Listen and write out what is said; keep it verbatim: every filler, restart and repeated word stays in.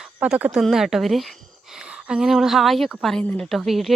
അപ്പോൾ അതൊക്കെ തിന്ന് കേട്ടോ അവർ. അങ്ങനെ അവൾ ഹായൊക്കെ പറയുന്നുണ്ട് കേട്ടോ വീഡിയോ.